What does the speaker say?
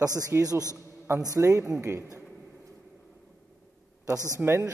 Dass es Jesus ans Leben geht, dass es Menschen